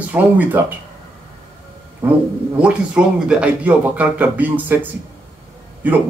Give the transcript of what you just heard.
Wrong with that? What is wrong with the idea of a character being sexy? You know,